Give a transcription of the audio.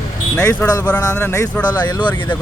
Nice ರೋಡಲ್ಲಿ ಬರೋಣ ಅಂದರೆ ನೈಸ್ ರೋಡಲ್ಲ ಎಲ್ಲುವರೆಗಿದೆ.